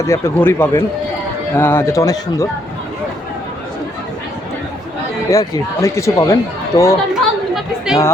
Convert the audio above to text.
দিয়ে আপনি ঘড়ি পাবেন, যেটা অনেক সুন্দর। এই আর কি, অনেক কিছু পাবেন। তো।